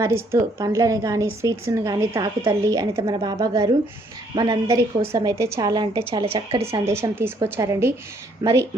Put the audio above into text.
స్మరిస్తూ పండ్లను కానీ స్వీట్స్ని కానీ తాకు తల్లి అని మన బాబా గారు మనందరి కోసం అయితే చాలా అంటే చాలా చక్కటి సందేశం తీసుకొచ్చారండి. మరి.